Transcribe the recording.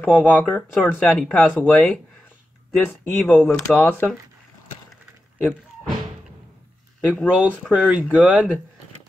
Paul Walker. Sort of sad he passed away. This Evo looks awesome. It rolls pretty good.